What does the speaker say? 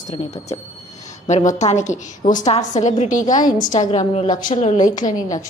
నేపథ్యం. మరి మొత్తానికి ఓ స్టార్ సెలబ్రిటీగా ఇన్స్టాగ్రామ్లో లక్షల్లో లైక్లని, లక్ష.